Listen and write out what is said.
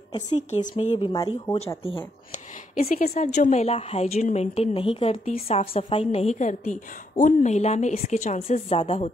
ऐसी केस में ये बीमारी हो जाती है। इसी के साथ जो महिला हाइजीन मेंटेन नहीं करती, साफ़ सफाई नहीं करती, उन महिला में इसके चांसेस ज़्यादा होते।